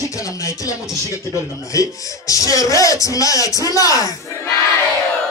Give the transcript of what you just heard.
Shika namna hii, kila mtu shika kidole namna hii. Sherehe tunayo, tuna.